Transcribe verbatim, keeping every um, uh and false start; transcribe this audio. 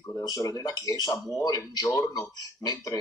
Della storia della Chiesa, muore un giorno mentre